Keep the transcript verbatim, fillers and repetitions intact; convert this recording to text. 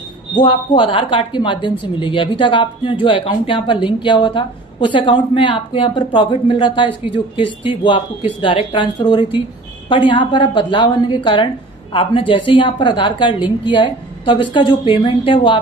वो आपको आधार कार्ड के माध्यम से मिलेगी। अभी तक आपने जो अकाउंट यहाँ पर लिंक किया हुआ था उस अकाउंट में आपको यहाँ पर प्रॉफिट मिल रहा था, इसकी जो किस्त थी वो आपको किस्त डायरेक्ट ट्रांसफर हो रही थी। बट यहाँ पर अब बदलाव आने के कारण आपने जैसे ही यहाँ पर आधार कार्ड लिंक किया है तो अब इसका जो पेमेंट है वो आप।